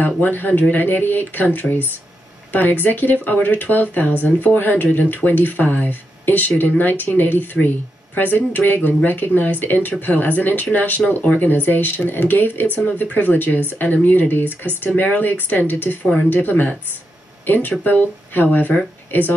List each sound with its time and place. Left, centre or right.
0.0 s speech: left
16.1 s speech: left